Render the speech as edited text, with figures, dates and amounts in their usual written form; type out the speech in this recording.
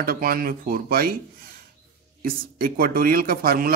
अपान में 4 पाई। इस इक्वाटोरियल का फार्मूला।